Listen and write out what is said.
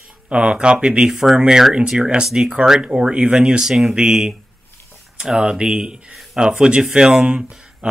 Copy the firmware into your SD card, or even using the Fujifilm